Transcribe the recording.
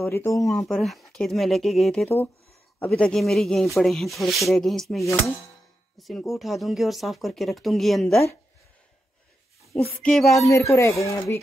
Sorry, तो वहाँ पर खेत में लेके गए थे, तो अभी तक ये मेरे यहीं पड़े हैं, थोड़े से रह गए हैं इसमें गेहूँ, बस इनको उठा दूंगी और साफ करके रख दूंगी अंदर। उसके बाद मेरे को रह गए हैं अभी।